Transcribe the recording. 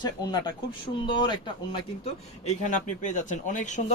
ওন্নাটা খুব সুন্দর একটা ওন্না কিন্তু এইখানে আপনি পেয়ে যাচ্ছেন, অনেক সুন্দর।